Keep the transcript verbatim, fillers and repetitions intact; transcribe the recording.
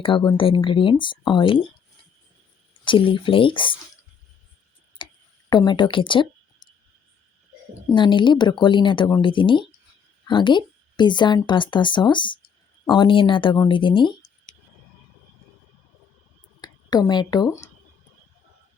ಬೇಕಾಗುವಂಥ ingredients: oil, chilli flakes, tomato ketchup. ನಾನಿಲ್ಲಿ ಬ್ರೊಕೋಲಿನ ತಗೊಂಡಿದ್ದೀನಿ. ಹಾಗೆ pizza and pasta sauce, ಆನಿಯನ್ನ ತಗೊಂಡಿದ್ದೀನಿ, ಟೊಮೆಟೊ.